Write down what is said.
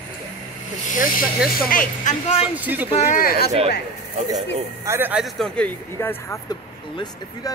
Here's someone. Hey, I'm going to the car. I'll be back. Okay. Oh. I just don't get it. You guys have to listen. If you guys.